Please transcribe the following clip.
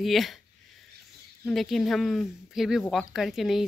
है, लेकिन हम फिर भी वॉक करके नहीं।